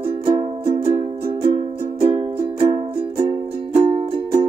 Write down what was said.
(no speech)